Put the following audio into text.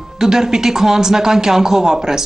Դու դեռ պիտի քո անձնական կյանքով ապրես։